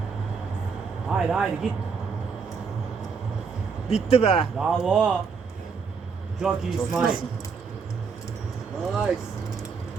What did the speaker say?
Hayır hayır git. Bitti be. Bravo. Çok iyi İsmail. Nice.